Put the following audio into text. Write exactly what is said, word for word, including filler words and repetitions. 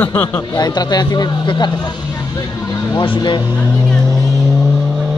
A intrat aia în tine, căcate fac. Moșule.